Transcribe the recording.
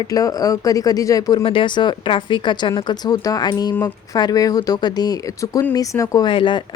म्हटलं कधी कधी जयपूरमध्ये असं ट्रॅफिक अचानकच होतं आणि मग फार वेळ होतो, कधी चुकून मिस नको व्हायला.